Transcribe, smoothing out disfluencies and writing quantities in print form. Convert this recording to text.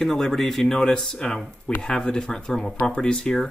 The liberty, if you notice, we have the different thermal properties here.